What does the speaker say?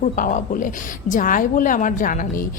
পাওয়া বলে যায় বলে আমার জানা নেই।